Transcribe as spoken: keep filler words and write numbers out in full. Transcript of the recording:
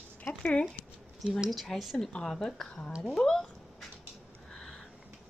Pepper, do you want to try some avocado?